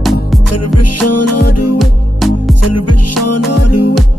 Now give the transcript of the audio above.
Celebration all the way. Celebration all the way.